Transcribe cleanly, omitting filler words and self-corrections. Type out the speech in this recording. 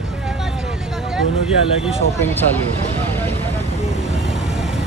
दोनों की अलग ही शॉपिंग चालू है।